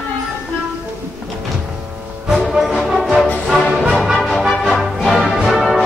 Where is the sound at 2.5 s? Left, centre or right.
Centre.